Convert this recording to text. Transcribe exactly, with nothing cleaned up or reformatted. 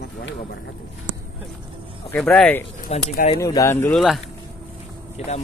Warahmatullahi wabarakatuh. Oke, Bray, mancing kali ini udahan dulu lah. Kita.